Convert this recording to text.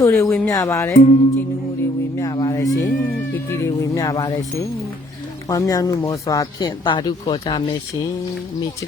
တွေ ဝေမျှပါတယ်။ ကြည်နူးမှုတွေ ဝေမျှပါတယ်ရှင်။ ပီတိတွေ ဝေမျှပါတယ်ရှင်။ ဝမ်းမြောက်နုမော်စွာဖြင့် သာဓုခေါ်ကြမယ်ရှင်။ အမေချစ်။